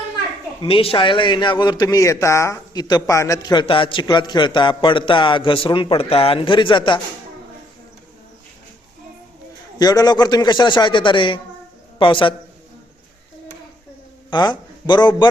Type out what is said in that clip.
मी शाळेला येण्या अगोदर तुम्ही येता, इथं पाण्यात खेळता, चिखलात खेळता, पडता, घसरून पडता आणि घरी जाता. एवढ्या लवकर तुम्ही कशाला शाळेत येता रे पावसात? हा, बरोबर.